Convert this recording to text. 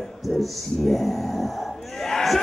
Sia.